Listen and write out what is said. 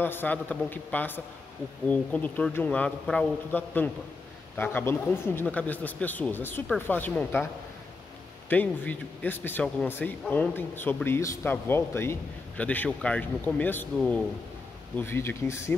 Laçada, tá bom, que passa o condutor de um lado para outro da tampa, tá? Acabando confundindo a cabeça das pessoas. É super fácil de montar. Tem um vídeo especial que eu lancei ontem sobre isso, tá? Volta aí. Já deixei o card no começo do vídeo aqui em cima.